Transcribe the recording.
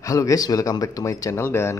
Halo guys, welcome back to my channel. Dan